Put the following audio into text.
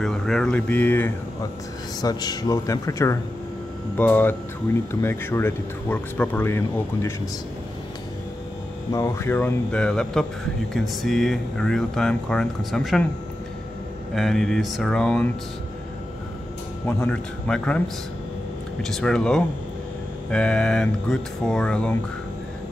Will rarely be at such low temperature, but we need to make sure that it works properly in all conditions. Now here on the laptop you can see real-time current consumption, and it is around 100 microamps, which is very low and good for a long